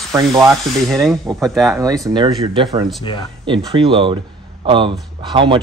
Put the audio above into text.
Spring block would be hitting. We'll put that in place, and there's your difference in preload of how much.